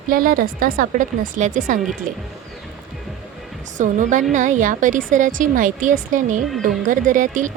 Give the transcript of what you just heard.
आपल्याला रस्ता सापडत नसल्याचे सांगितले. सोनोबांना या परिसराची माहिती असल्याने डोंगरदऱ्यातील.